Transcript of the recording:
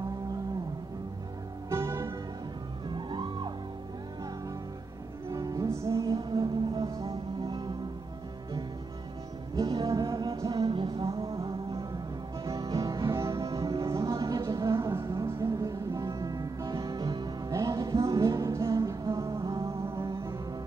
You say you're looking for someone, pick you up every time you fall. Someone to get your flowers constantly, and to come every time you call.